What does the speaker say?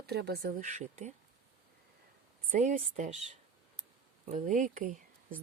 Треба залишити. Цей ось теж великий.